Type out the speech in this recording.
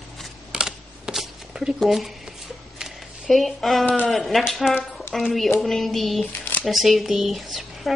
Pretty cool. Okay, next pack, I'm going to be opening the, I'm going to save the.